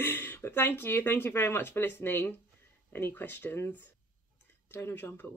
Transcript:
But thank you. Thank you very much for listening. Any questions? Don't jump at